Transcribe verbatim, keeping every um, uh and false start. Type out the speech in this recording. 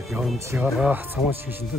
ཡང ཇི ག ར ཚང མ བྱེད བཞིན དུ།